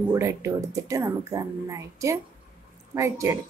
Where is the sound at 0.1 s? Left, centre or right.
Centre.